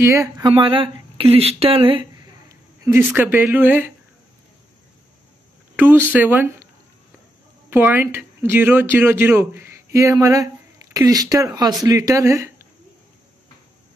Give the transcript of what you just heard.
ये हमारा क्रिस्टल है जिसका वैल्यू है 27.000। ये हमारा क्रिस्टल ऑसिलेटर है।